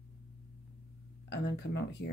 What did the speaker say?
And then come out here.